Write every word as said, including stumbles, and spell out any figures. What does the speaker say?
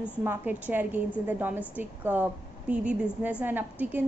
Market share gains in the domestic uh, P V business and uptick in